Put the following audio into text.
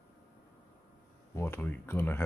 What we gonna